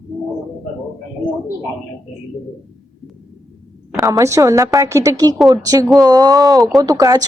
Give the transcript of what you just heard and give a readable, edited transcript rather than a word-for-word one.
আমার সোনা পাখিটা কি করছে গো, কত কাজ।